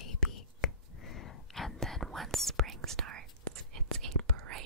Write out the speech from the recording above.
Beak. And then once spring starts, it's a bright.